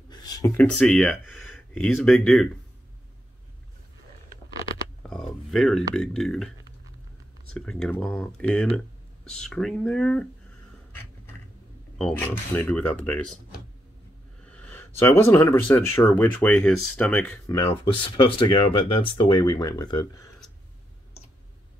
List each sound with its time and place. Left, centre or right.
0.1 s a sound: centre
0.7 s speech: centre
5.1 s speech: centre
7.5 s speech: centre
12.0 s speech: centre
14.5 s speech: centre
17.6 s speech: centre